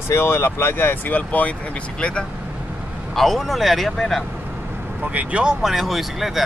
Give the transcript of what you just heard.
Paseo de la playa de Sibal Point en bicicleta, a uno le daría pena, porque yo manejo bicicleta.